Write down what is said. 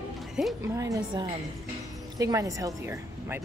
I think mine is healthier. My